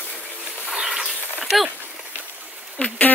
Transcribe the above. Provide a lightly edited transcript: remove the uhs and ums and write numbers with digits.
Poop.